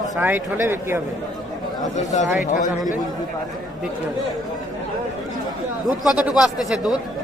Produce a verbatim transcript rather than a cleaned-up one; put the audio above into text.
ষাট হলে বিক্রি হবে, ষাট হাজার হলে বিক্রি হবে। দুধ কতটুকু আসতেছে দুধ?